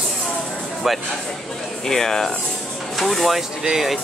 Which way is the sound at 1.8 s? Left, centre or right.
Centre.